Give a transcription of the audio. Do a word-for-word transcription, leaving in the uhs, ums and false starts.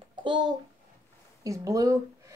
Cool. He's blue.